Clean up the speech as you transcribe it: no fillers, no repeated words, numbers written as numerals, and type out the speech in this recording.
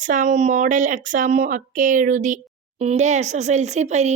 എക്സാമും മോഡൽ എക്സാമും ഒക്കെ എഴുതി. എന്റെ SSLC.